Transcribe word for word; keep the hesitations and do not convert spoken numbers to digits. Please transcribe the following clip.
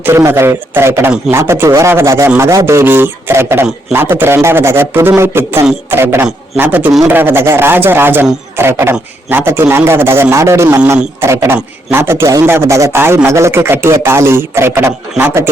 திருமகள் திரைப்படம். நாற்பத்தி ஓராவதாக மகாதேவி திரைப்படம். நாற்பத்தி இரண்டாவதாக புதுமை பித்தன் திரைப்படம். நாற்பத்தி மூன்றாவதாக ராஜராஜன் திரைப்படம். நாற்பத்தி நான்காவதாக நாடோடி மன்னன் திரைப்படம். நாற்பத்தி ஐந்தாவதாக தாய் மகளுக்கு கட்டிய தாலி திரைப்படம். நாற்பத்தி.